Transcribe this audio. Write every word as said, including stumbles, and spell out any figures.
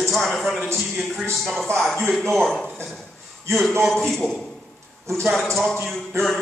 Your time in front of the T V increases. Number five, you ignore, you ignore people who try to talk to you during